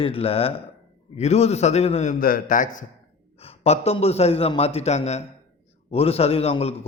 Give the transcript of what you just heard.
20% இருந்த டேக்ஸ் 19% மாற்றிட்டாங்க. 1% அவங்களுக்கு.